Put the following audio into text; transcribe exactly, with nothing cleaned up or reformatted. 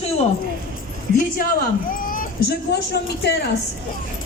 Wiedziałam, że głoszą mi teraz.